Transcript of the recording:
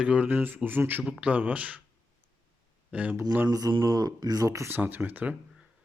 Gördüğünüz uzun çubuklar var. Bunların uzunluğu 130 santimetre.